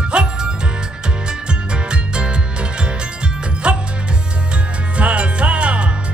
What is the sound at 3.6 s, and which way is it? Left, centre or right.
Music, centre.